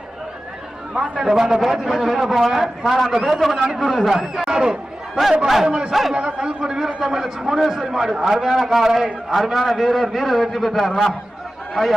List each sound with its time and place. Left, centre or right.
0.9 s a man's voice: right; by 4.4 s centre
4.4 s a man's voice: centre
5.1 s a man's voice: centre
5.6 s a man's voice: right
5.9 s a man's voice: centre
6.1 s a man's voice: right; by 11.9 s centre